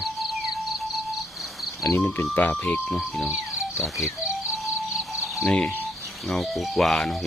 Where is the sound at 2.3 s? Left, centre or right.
Left.